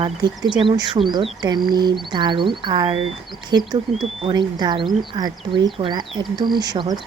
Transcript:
দেখতে যেমন সুন্দর তেমনি দারুণ, আর খেতেও কিন্তু অনেক দারুণ, আর তৈরি করা একদমই সহজ।